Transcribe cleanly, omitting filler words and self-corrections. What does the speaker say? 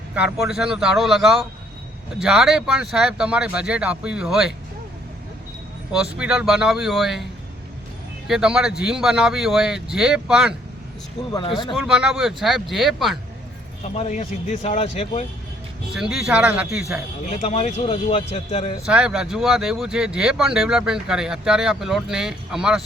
કોર્પોરેશનનો તાળો લગાવો. જ્યારે પણ સાહેબ તમારે બજેટ આપવી હોય, હોસ્પિટલ બનાવવી હોય કે તમારે જીમ બનાવવી હોય, જે પણ સ્કૂલ બનાવે. સ્કૂલ બનાવવી હોય સાહેબ, જે પણ. તમારે અહીંયા સિંધી શાળા છે કોઈ? સિંધી શાળા નથી સાહેબ. એટલે તમારી શું રજૂઆત છે અત્યારે? સાહેબ, રજૂઆત એવું છે, જે પણ ડેવલપમેન્ટ કરે, અત્યારે આ પ્લોટને અમારા.